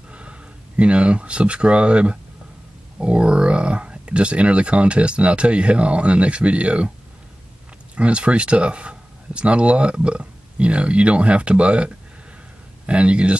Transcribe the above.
You know, subscribe, or just enter the contest, and I'll tell you how in the next video. And it's free stuff. It's not a lot, but you know, you don't have to buy it, and you can just